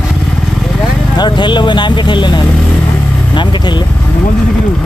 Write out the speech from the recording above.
और ठेल ले, नाम के ठेल लेना, नाम के ठेल ले।